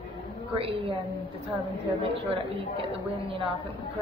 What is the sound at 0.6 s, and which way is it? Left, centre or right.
Speech, right.